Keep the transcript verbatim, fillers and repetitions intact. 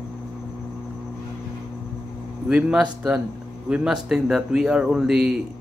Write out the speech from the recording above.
We must uh, we must think that we are only.